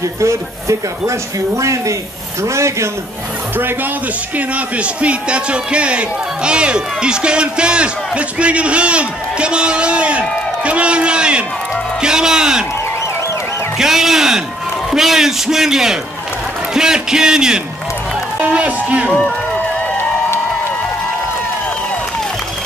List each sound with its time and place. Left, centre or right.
0.2 s speech: right
2.4 s a man's voice: right
4.4 s a man's voice: right
13.7 s a man's voice: centre
18.4 s a man's voice: right